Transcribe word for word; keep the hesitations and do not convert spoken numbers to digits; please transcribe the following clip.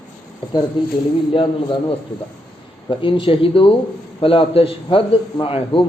അത്തരത്തിൽ തെളിവില്ല എന്നുള്ളതാണ് വസ്തുത. ഇൻ ഷഹിദു ഫലാ തഷ്ഹദ് മഅഹും.